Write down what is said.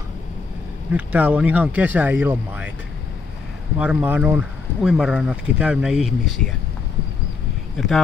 Nyt täällä on ihan kesäilma, et varmaan on uimarannatkin täynnä ihmisiä. Ja tää